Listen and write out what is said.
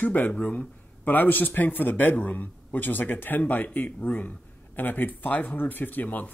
Two bedroom, but I was just paying for the bedroom, which was like a 10 by 8 room, and I paid $550 a month.